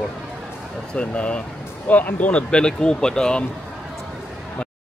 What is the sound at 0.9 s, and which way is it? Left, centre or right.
Speech, centre.